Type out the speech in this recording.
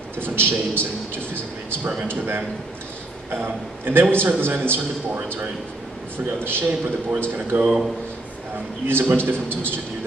different shapes and to physically experiment with them. And then we start designing circuit boards, right? We figure out the shape where the board's going to go. You use a bunch of different tools to do